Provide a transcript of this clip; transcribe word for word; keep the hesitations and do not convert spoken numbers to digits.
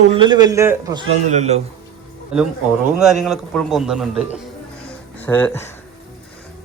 ഉള്ളിൽ വലിയ പ്രശ്നമൊന്നുമില്ലല്ലോ. എന്നാലും ഉറവും കാര്യങ്ങളൊക്കെ ഇപ്പോഴും പൊന്തുന്നുണ്ട്. പക്ഷേ.